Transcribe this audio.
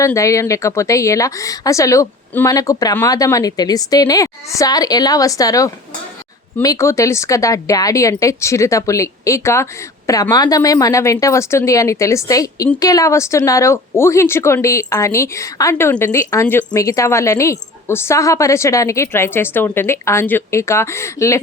ధైర్యం లేకపోతే ఎలా? అసలు మనకు ప్రమాదం అని తెలిస్తేనే సార్ ఎలా వస్తారో మీకు తెలుసు కదా, డాడీ అంటే చిరుతపులి. ఇక ప్రమాదమే మన వెంట వస్తుంది అని తెలిస్తే ఇంకెలా వస్తున్నారో ఊహించుకోండి అని అంటూ ఉంటుంది అంజు. మిగతా వాళ్ళని ఉత్సాహపరచడానికి ట్రై చేస్తూ ఉంటుంది అంజు. ఇక.